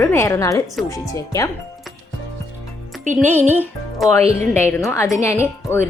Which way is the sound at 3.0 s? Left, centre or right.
Right.